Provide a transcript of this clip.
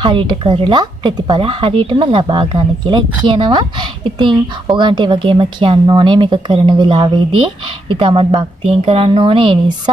හරියට කරලා ප්‍රතිඵල හරියටම ලබා ගන්න කියලා කියනවා. ඉතින් ඔයගන්ට ඒ වගේම කියන්න ඕනේ මේක කරන වෙලාවේදී ඉතාමත් භක්තියෙන් කරන්න ඕනේ. ඒ නිසා.